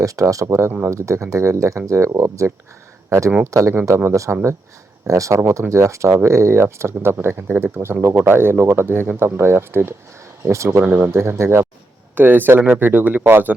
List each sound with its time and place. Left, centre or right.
0.0 s speech: right
0.9 s speech: right
10.4 s speech: right
10.8 s speech: right
12.1 s speech: right